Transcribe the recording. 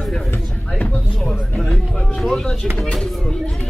А Что значит?